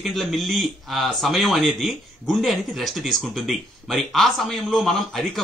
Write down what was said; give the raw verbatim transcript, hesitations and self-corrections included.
సెకండ్ల మిల్లీ సమయం అనేది గుండె అనేది రెస్ట్ తీసుకుంటుంది. మరి ఆ సమయంలో మనం అధిక